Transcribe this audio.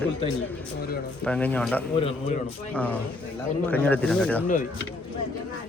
പഴങ്കഞ്ഞി വേണ്ട. ആ, കഞ്ഞി എടുത്തിട്ടുണ്ട് കേട്ടോ.